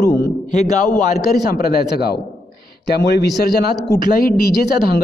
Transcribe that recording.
हे गाव वारकरी संप्रदायाचं गाव, त्यामुळे विसर्जनात कुठलाही डीजेचा धांगड.